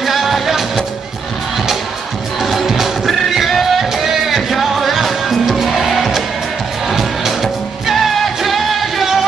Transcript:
Yeah.